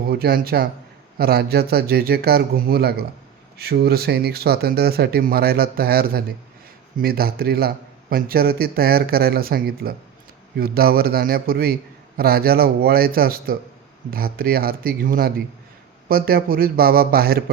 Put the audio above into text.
भोजांच्या राज्याचा जयजयकार घुमू लागला. शूर सैनिक स्वातंत्र्यासाठी मरायला तयार झाले. मी धात्रीला पंचरथी तयार करायला सांगितलं. युद्धावर जाण्यापूर्वी राजाला ओवाळायचं असतं. धात्री आरती घेऊन आली, पण त्यापूर्वीच बाबा बाहेर पडले.